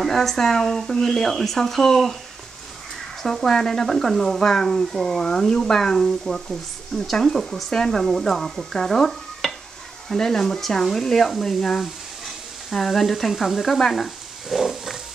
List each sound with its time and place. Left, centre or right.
0.0 s speech: centre
3.2 s speech: centre
3.4 s speech: centre
3.8 s speech: centre
5.9 s speech: centre
13.3 s speech: centre
13.9 s frying: centre
14.6 s wild animals: centre